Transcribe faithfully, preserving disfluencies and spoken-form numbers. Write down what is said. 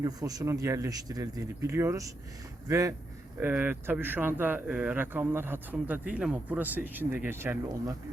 Nüfusunun yerleştirildiğini biliyoruz ve e, tabii şu anda e, rakamlar hatırımda değil ama burası için de geçerli olmak.